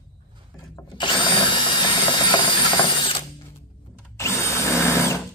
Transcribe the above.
(no speech)